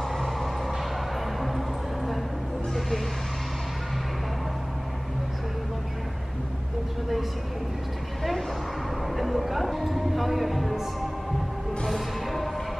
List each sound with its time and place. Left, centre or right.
0.1 s vehicle: centre
8.2 s vehicle: centre
9.0 s music: centre